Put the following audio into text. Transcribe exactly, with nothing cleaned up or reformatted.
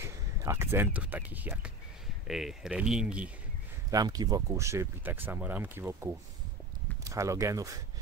Akcentów takich jak relingi, ramki wokół szyb i tak samo ramki wokół halogenów.